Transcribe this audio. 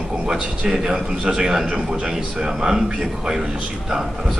정권과 체제에 대한 군사적인 안전보장이 있어야만 비핵화가 이루어질 수 있다. 따라서.